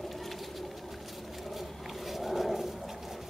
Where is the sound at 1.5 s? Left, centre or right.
Centre.